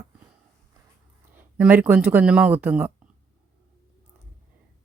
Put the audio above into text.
இந்த மாதிரி கொஞ்சம் கொஞ்சமாக ஊற்றுங்க.